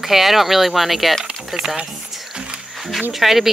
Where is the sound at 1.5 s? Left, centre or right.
Centre.